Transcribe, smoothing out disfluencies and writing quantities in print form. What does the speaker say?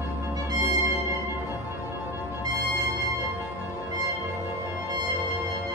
(no speech)